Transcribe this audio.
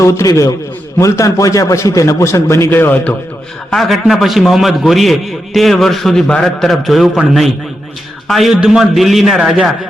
ઉતરી ગયો. મુલતાન પહોંચ્યા પછી તે નપુંસક બની ગયો હતો. આ ઘટના પછી મોહમ્મદ ગોરીએ 13 વર્ષ સુધી ભારત તરફ જોયું પણ નહીં. આ યુદ્ધમાં દિલ્હીના રાજા